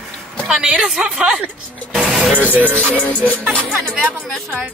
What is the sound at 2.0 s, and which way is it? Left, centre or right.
Music, centre.